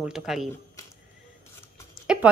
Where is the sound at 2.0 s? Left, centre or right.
Centre.